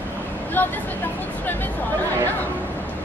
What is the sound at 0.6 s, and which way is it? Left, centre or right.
Speech, left.